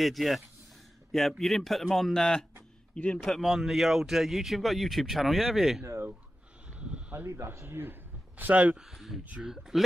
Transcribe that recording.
Did, yeah. Yeah, you didn't put them on. You didn't put them on the old YouTube. You've got a YouTube channel yet, have you? No. I leave that to you. So, YouTube.